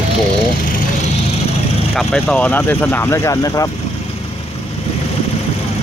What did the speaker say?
โห กลับไปต่อนะในสนามแล้วกันนะครับ